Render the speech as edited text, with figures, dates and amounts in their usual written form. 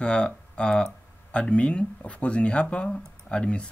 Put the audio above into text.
Admin, of course ni hapa admin.